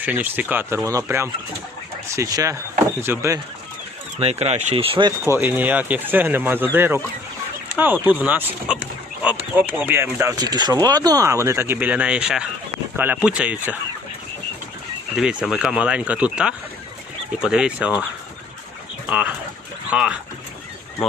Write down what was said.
Ніж секатор, воно прям січе зуби найкраще і швидко, і ніяких цих нема задирок. А отут в нас оп, оп, оп, оп, я їм дав тільки що воду, а вони так і біля неї ще каляпуцяються. Дивіться, яка маленька тут та. І подивіться, о. А.